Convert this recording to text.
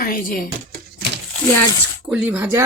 এই যে পেঁয়াজ কলি ভাজা।